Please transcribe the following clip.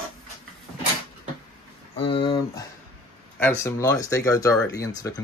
Add some lights, they go directly into the